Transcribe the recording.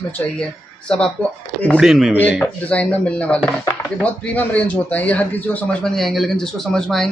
में चाहिए, सब आपको वुडन में मिलेंगे, डिज़ाइन में मिलने वाले हैं। ये बहुत प्रीमियम रेंज होता है, ये हर किसी को समझ में नहीं आएंगे, लेकिन जिसको समझ में आएंगे।